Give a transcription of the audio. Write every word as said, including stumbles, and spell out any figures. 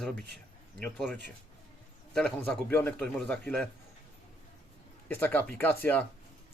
Zrobicie, nie otworzycie. Telefon zagubiony, ktoś może za chwilę. Jest taka aplikacja.